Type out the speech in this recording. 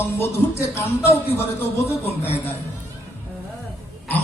বধূর যে কানটাও কি করে তো বোঝে কোন কায়দায়।